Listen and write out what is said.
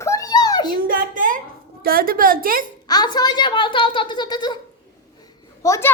Kuruyor. 24'te 4'ü böleceğiz. 6 hocam, 6 6 6 6 6. Hocam.